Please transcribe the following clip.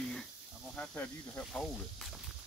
I'm gonna have to have you to help hold it.